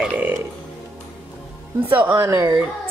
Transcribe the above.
I'm so honored.